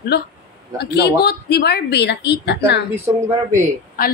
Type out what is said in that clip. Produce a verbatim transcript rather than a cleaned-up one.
Lo, ang kibot ni Barbie, nakita na. Kita ng bisong ni Barbie.